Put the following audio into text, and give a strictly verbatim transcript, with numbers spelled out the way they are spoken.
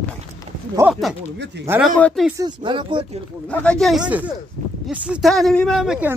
To'xtang. Mana qo'ying siz, mana qo'ying. Qaqa siz? E, sizni tanimaymanmikan?